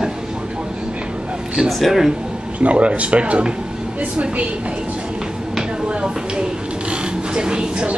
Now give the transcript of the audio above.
Considering. It's not what I expected. This would be HELL for me to be to.